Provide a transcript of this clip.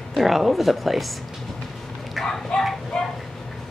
They're all over the place.